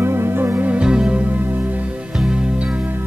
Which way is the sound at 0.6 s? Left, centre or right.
Centre.